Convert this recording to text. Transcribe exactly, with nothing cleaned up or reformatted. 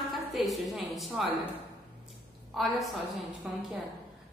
Marca-texto, gente, olha. Olha só, gente, como que é.